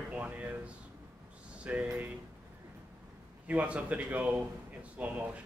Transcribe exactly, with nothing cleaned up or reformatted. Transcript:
One is, say, he wants something to go in slow motion.